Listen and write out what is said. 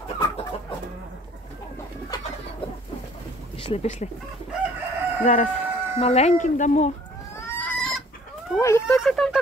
Пішли, пішли. Зараз маленьким дамо. Ой, хто це там?